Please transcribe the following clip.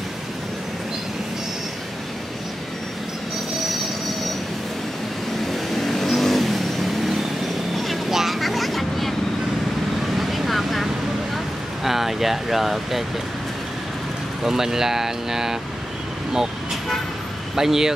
Dạ. Cái ngọt là không có muối ớt. À dạ rồi, ok chị. Của mình là một bao nhiêu?